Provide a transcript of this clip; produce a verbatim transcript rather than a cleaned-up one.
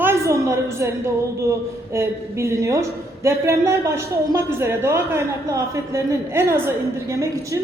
Fay zonları üzerinde olduğu e, biliniyor. Depremler başta olmak üzere doğa kaynaklı afetlerinin en aza indirgemek için.